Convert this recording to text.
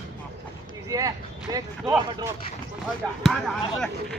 Easy है, देख दो ड्रॉप।